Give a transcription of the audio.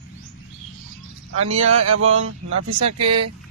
আনিয়া এবং নাফিসাকে।